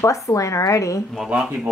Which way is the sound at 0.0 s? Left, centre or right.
Left.